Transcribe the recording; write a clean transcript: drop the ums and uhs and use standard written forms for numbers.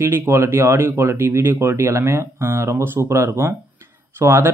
CD quality, audio quality, video quality எல்லாமே ரொம்ப சூப்பராக இருக்கும். So other